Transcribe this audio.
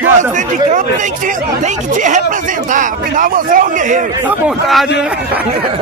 Dentro de campo tem que te representar, afinal você é um guerreiro. À vontade, né?